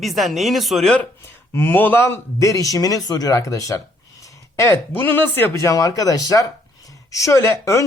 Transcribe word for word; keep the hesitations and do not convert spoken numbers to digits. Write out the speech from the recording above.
Bizden neyini soruyor? Molal derişimini soruyor arkadaşlar. Evet, bunu nasıl yapacağım arkadaşlar? Şöyle ön.